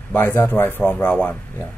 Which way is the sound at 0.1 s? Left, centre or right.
Left.